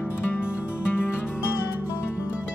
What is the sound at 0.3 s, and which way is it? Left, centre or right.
Music, left.